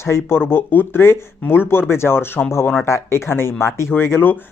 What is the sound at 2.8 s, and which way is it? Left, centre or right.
Speech, left.